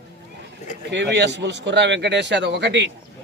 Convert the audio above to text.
KVS bulls Kurra Venkatesh Yadav 1.